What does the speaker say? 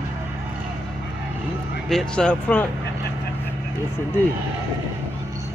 Vets out front. Yes, indeed.